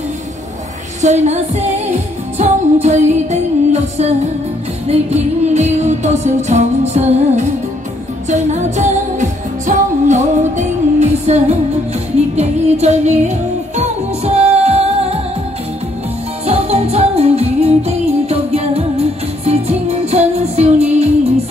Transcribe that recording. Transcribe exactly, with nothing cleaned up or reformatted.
在那些苍翠的路上，你添了多少创伤？在那张苍老的面上，已记载了风霜。秋风秋雨的毒药，是青春少年。